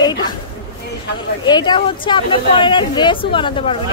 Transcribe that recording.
এটা হচ্ছে আপনার পরের ড্রেসও বানাতে পারবেন।